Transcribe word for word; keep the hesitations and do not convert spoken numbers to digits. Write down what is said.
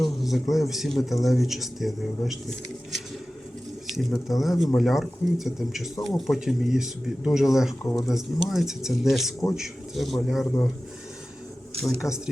Заклеїв всі металеві частини. Бачите, всі металеві маляркою, це тимчасово, потім її собі дуже легко вона знімається, це не скотч, це малярна клейка стрічка.